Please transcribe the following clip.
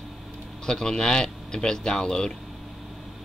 Click on that and press download.